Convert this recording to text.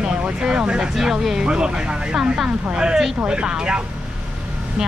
我吃我们的鸡肉越来越多，棒棒腿、鸡腿堡。